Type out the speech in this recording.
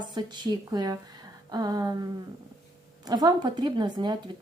Очікує. Вам потрібно зняти.